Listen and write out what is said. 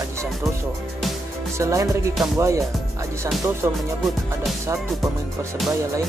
Aji Santoso. Selain Ricky Kambuaya, Aji Santoso menyebut ada satu pemain Persebaya lain.